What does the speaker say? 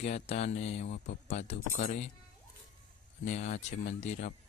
ગયા હતા અને પપ્પા ધૂપ કરે. અને આ છે મંદિર.